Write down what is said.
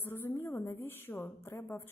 Зрозуміло, навіщо треба